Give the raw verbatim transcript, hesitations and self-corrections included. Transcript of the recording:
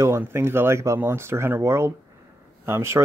On things I like about Monster Hunter World. I'm sure.